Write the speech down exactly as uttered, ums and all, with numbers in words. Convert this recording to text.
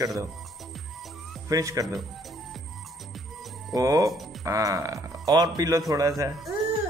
कर दो, फिनिश कर दो। ओ हाँ, और पी लो थोड़ा सा।